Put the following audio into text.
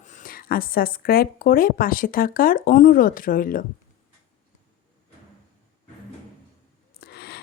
আর subscribe করে পাশে থাকার অনুরোধ রইল।